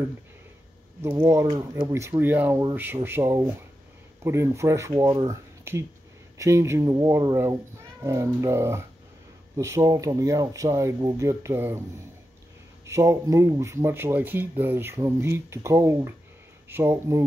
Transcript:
The water every 3 hours or so, put in fresh water, keep changing the water out, and the salt on the outside will get, salt moves much like heat does, from heat to cold. Salt moves.